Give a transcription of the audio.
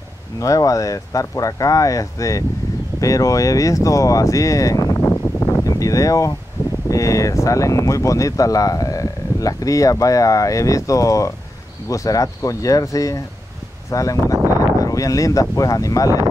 Nueva de estar por acá, pero he visto así en video, salen muy bonitas las crías, vaya, he visto Guzerat con Jersey, salen unas crías pero bien lindas, pues animales.